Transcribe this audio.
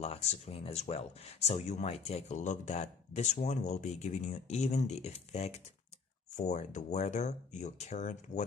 Lock screen as well. So you might take a look that this one will be giving you even the effect for the weather, your current weather.